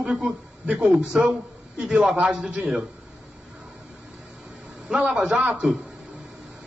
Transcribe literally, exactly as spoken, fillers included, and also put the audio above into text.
Público, de corrupção e de lavagem de dinheiro. Na Lava Jato,